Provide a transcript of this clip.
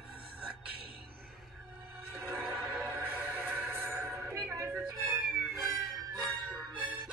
The king. Hey guys, it's